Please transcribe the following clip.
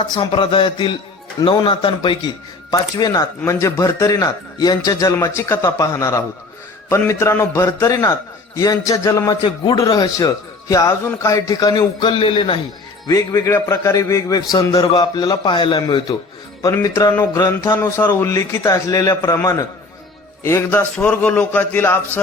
संप्रदायातील नवनाथांपैकी पाचवे नाथ म्हणजे भर्तरीनाथ यांच्या जन्माची कथा पाहणार आहोत. पण मित्रांनो, भर्तरीनाथ यांच्या जन्माचे गूढ रहस्य हे अजून काही ठिकाणी उकललेले नाही. वेगवेगळ्या प्रकारे वेगवेगळे संदर्भ आपल्याला पाहायला मिळतो. पण मित्रांनो, ग्रंथानुसार उल्लेखित असलेल्या प्रमाणे एकदा स्वर्ग लोकातील अप्सरा.